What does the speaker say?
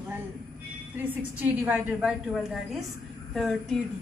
360 divided by 12, that is 30 degree.